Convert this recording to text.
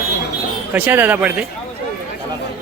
कसे आहे दादा पडदे?